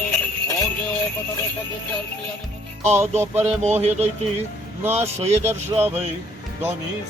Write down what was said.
Горде око та високе серце я не. А до перемоги дойти нашої держави, до місця.